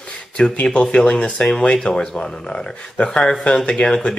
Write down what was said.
Two people feeling the same way towards one another. The Hierophant, again, could be